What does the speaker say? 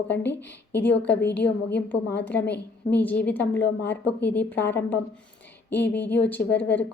ఇది ఒక వీడియో ముగింపు మాత్రమే. మీ జీవితంలో మార్పుకు ఇది ప్రారంభం. ఈ వీడియో చివరి వరకు.